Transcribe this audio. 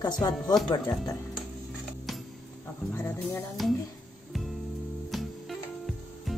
का स्वाद बहुत बढ़ जाता है। अब हम हरा धनिया डाल देंगे।